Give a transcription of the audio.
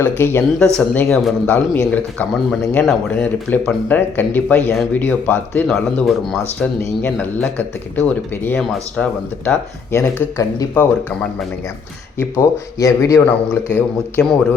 உங்களுக்கு எந்த சந்தேகம் இருந்தாலும் எங்களுக்கு கமெண்ட் பண்ணுங்கள், நான் உடனே ரிப்ளை பண்ணுறேன். கண்டிப்பாக என் வீடியோ பார்த்து வளர்ந்து ஒரு மாஸ்டர் நீங்கள் நல்லா கற்றுக்கிட்டு ஒரு பெரிய மாஸ்டராக வந்துட்டால் எனக்கு கண்டிப்பாக ஒரு கமெண்ட் பண்ணுங்கள். இப்போது என் வீடியோ நான் உங்களுக்கு முக்கியமாக ஒரு